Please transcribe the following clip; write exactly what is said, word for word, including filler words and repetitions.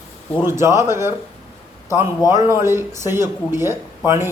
ஒரு ஜாதகர் தான் வாழ்நாளில் செய்யக்கூடிய பணி.